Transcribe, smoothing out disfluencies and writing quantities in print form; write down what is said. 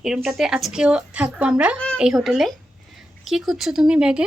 এই রুমটাতে আজকেও থাকবো আমরা এই হোটেলে। কি খুঁজছো তুমি ব্যাগে?